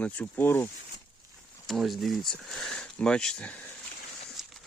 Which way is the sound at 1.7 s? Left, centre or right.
Centre.